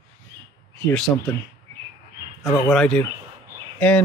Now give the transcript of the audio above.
hear something about what I do. And